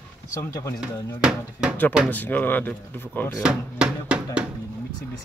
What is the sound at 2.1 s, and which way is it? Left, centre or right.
Speech, left.